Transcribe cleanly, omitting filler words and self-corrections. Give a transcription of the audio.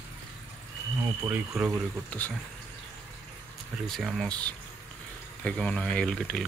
উপরেই ঘোরাঘুরি করতেছে। রিসিয়ামস থেকে মনে হয় এলগে টেলগে।